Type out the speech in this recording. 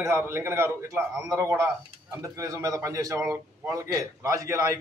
Lincoln గారు, ఇట్లా అందరూ కూడా అంబేద్కరిజం మీద పనిచేసే వాళ్ళకి రాజకీయ నాయకులు.